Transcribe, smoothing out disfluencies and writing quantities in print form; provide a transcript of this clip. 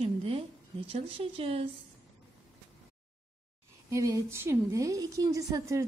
Şimdi ne çalışacağız? Evet, şimdi ikinci satır.